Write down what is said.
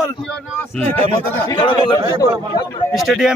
Stadium.